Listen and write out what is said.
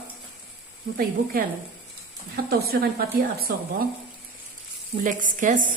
نطيبو كامل، نحطو sur un papier absorbant ولا كسكاس.